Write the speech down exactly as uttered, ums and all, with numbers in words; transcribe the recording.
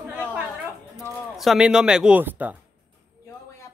No le cuadró. No. Eso a mí no me gusta. Yo voy a